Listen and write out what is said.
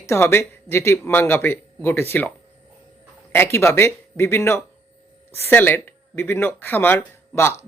হবে যেটি মাঙ্গাপে ঘটেছিল। একইভাবে বিভিন্ন স্যালেট, বিভিন্ন খামার বা